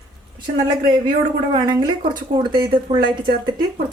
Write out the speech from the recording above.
പക്ഷെ നല്ല ഗ്രേവിയോട് കൂടെ വേണമെങ്കിൽ കുറച്ച് കൂടുതൽ ഇത് ഫുള്ളായിട്ട് ചേർത്തിട്ട് കുറച്ച്.